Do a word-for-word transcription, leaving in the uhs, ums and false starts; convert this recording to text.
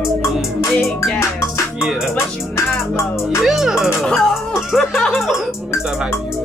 Mm. Big gas. Yeah. But you not low. Yeah. Oh. Let me stop hyping you.